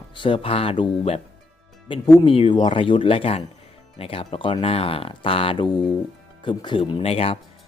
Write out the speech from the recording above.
เสื้อผ้าดูแบบ เป็นผู้มีวรยุทธ์แล้วกัน นะครับ แล้วก็หน้าตาดูขรึมๆนะครับ